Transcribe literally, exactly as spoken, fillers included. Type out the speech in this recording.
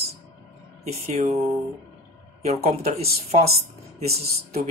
If you your computer is fast, this is to be.